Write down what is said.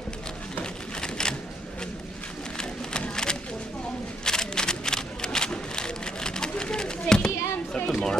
Is that the